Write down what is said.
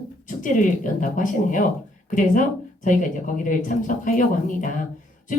축제를 연다고 하시네요. 그래서 저희가 이제 거기를 참석하려고 합니다.